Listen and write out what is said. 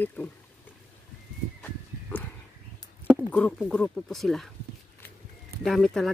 Ito. Grupo-grupo po sila. Dami talaga.